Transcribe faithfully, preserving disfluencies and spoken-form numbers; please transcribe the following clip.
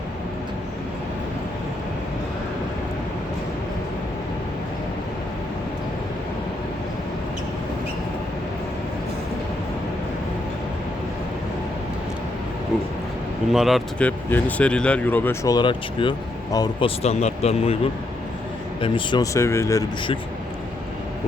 Bu, bunlar artık hep yeni seriler Euro beş olarak çıkıyor. Avrupa standartlarına uygun. Emisyon seviyeleri düşük.